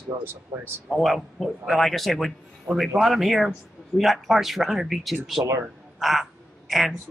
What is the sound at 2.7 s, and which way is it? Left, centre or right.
Speech, right.